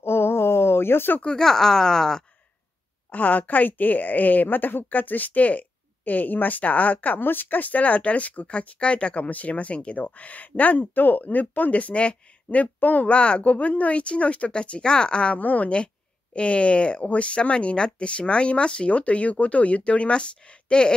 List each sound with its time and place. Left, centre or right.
0.0 s a sound: left
1.2 s speech: centre
3.1 s a woman's voice: left
15.3 s speech: left